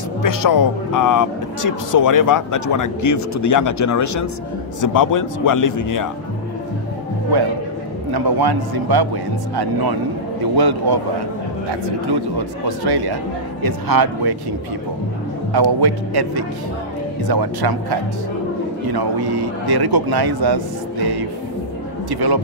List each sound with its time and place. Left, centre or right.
0.2 s speech: left
8.1 s speech: right
15.5 s speech: right